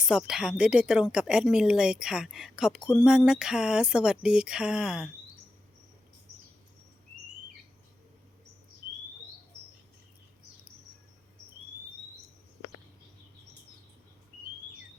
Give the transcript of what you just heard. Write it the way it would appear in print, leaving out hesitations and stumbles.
สอบถามได้โดยตรงกับแอดมินเลยค่ะ ขอบคุณมากนะคะ สวัสดีค่ะ